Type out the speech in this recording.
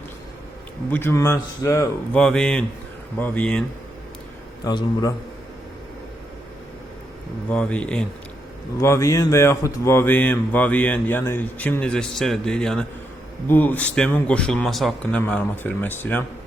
Bu gün mən sizə Wavian yazım bura. Wavian və yaxud Wavian, yəni kim necə istəyir deyil, yəni bu sistemin qoşulması haqqında məlumat vermək istəyirəm.